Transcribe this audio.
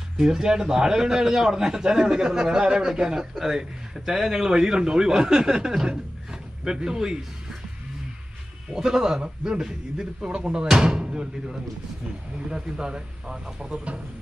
തീർച്ചയായിട്ടും താഴെ വീണ് കഴിഞ്ഞാൽ ഉടനെ അച്ഛനെ വിളിക്കത്തുള്ളൂ, വേറെ ആരെ വിളിക്കാനാ? അതെ അച്ചായ, ഞങ്ങൾ വഴിയിലുണ്ട്, ഓടി വാ, പെട്ടുപോയി. പോത്തല്ല സാധനം ഇത് കണ്ടില്ലേ, ഇതിലിപ്പോ ഇവിടെ കൊണ്ടുവന്നാൽ ഇത് വെൽഡ് ചെയ്ത് ഇവിടെ കൊടുക്കും. ഇതിനകത്ത് താഴെ അപ്പുറത്തോട്ട്.